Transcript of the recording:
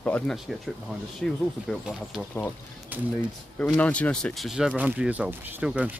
But I didn't actually get a trip behind her. She was also built by Hudswell Clarke in Leeds, built in 1906, so she's over 100 years old, but she's still going.